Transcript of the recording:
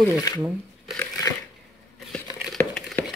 Por último, hein?